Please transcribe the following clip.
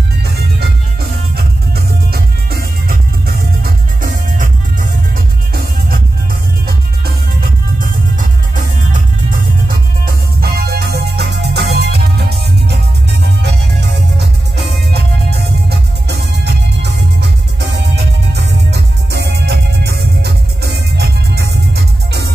(no speech)